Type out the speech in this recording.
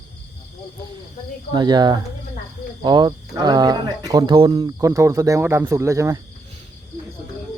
น่าจะ อ๋อ control แสดงว่าดันสุดเลยใช่ไหม